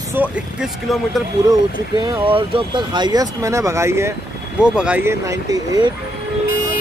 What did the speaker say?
121 kilometre पूरे हो चुके हैं और जो अब तक हाईएस्ट मैंने भगाई है वो भगाई है 98।